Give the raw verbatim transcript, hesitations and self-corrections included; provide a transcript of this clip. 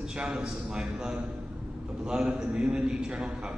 The chalice of my blood, the blood of the new and eternal covenant.